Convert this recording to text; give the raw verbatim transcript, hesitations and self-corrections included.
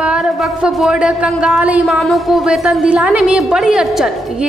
पर वक्फ बोर्ड कंगाल इमामों को वेतन दिलाने में बड़ी अड़चन। ये।